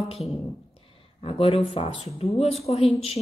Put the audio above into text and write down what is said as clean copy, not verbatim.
Bloquinho. Agora, eu faço duas correntinhas.